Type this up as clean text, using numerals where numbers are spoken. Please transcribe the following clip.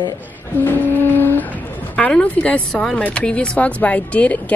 I don't know if you guys saw in my previous vlogs, but I did get